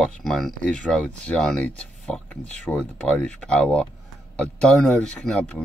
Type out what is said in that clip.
Boss man Israel Adesanya to fucking destroy the Polish power. I don't know if it's going to happen.